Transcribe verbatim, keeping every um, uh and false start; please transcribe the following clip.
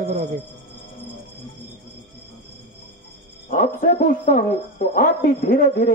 आपसे पूछता हूं तो आप भी धीरे धीरे।